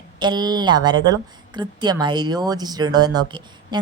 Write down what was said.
എല്ലാ വരകളും കൃത്യമായി യോജിച്ചിട്ടുണ്ടോ എന്ന് നോക്കി.